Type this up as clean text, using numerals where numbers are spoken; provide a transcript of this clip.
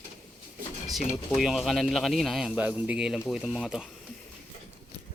Simot po yung kakanan nila kanina. Ayan, bagong bigay lang po itong mga to.